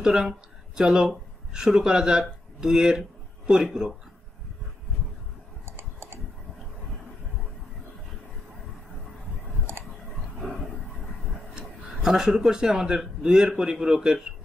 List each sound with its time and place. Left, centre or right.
0.0 s speech: centre
5.7 s typing: right
11.5 s speech: centre